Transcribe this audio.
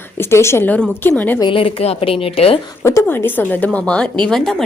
ஸ்டேஷன்ல ஒரு முக்கியமான வேலை இருக்கு அப்படின்னுட்டு முத்துப்பாண்டி சொன்னது, மாமா நீ வந்தா.